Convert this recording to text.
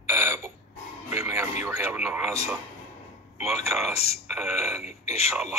Birmingham iyo waxyaaba noocaasa. Markaas insha Allah.